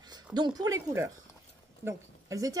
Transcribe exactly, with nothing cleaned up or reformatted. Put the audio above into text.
Donc pour les couleurs, donc elles étaient